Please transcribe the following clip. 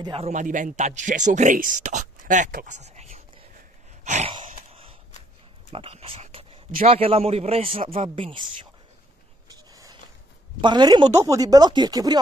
Della Roma diventa Gesù Cristo. Ecco cosa sei. Madonna santa. Già che l'amo ripresa va benissimo. Parleremo dopo di Belotti perché prima